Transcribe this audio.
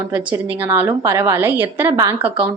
வச்சுருந்தீங்கனாலும் பரவாயில்ல, எத்தனை bank account.